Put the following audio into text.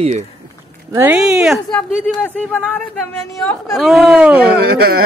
नहीं। जैसे आप दीदी वैसे ही बना रहे थे, मैं नहीं ऑफ कर।